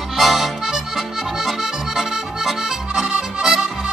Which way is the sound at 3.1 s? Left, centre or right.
Centre.